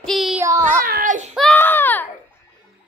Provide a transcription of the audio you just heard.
D R. Ah!